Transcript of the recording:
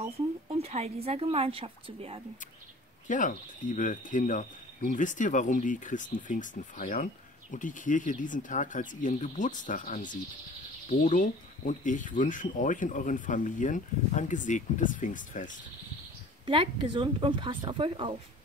Um Teil dieser Gemeinschaft zu werden. Ja, liebe Kinder, nun wisst ihr, warum die Christen Pfingsten feiern und die Kirche diesen Tag als ihren Geburtstag ansieht. Bodo und ich wünschen euch in euren Familien ein gesegnetes Pfingstfest. Bleibt gesund und passt auf euch auf.